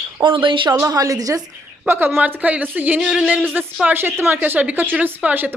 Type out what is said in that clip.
Onu da inşallah halledeceğiz. Bakalım artık hayırlısı. Yeni ürünlerimizi de sipariş ettim arkadaşlar. Birkaç ürün sipariş ettim.